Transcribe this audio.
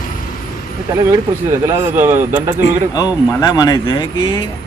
त्याला वेगळी प्रोसिजर आहे, त्याला दंडाचे वेगळे. अहो, मला म्हणायचं आहे की.